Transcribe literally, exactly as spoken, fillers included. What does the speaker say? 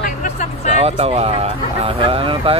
Sa Ottawa. Ah, so ano tayo?